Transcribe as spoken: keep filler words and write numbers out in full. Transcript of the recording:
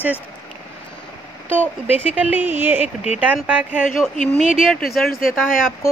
तो बेसिकली ये एक डिटैन पैक है जो इमीडिएट रिजल्ट्स देता है आपको।